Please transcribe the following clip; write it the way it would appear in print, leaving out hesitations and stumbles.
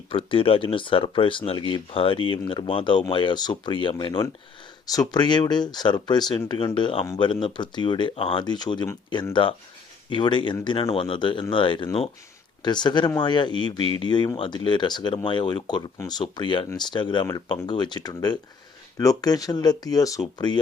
പൃഥ്വിരാജിന് surprise നൽകി ഭാര്യയും നിർമ്മാതാവുമായ Supriya Menon. സുപ്രിയയുടെ surprise entry കണ്ട് അമ്പരന്ന പൃഥ്വിയുടെ ആദ്യ ചോദ്യം എന്താ ഇവിടെ എന്തിനാണ് വന്നത് എന്നതായിരുന്നു. രസകരമായ ഈ വീഡിയോയും അതിലെ രസകരമായ ഒരു കുറിപ്പും സുപ്രിയ ഇൻസ്റ്റാഗ്രാമിൽ പങ്കുവച്ചിട്ടുണ്ട്. ലൊക്കേഷനിലെത്തിയ സുപ്രിയ.